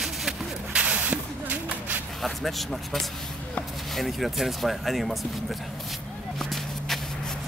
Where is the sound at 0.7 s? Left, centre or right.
Right.